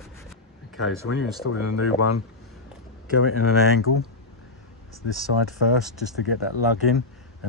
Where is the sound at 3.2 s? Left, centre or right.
Left.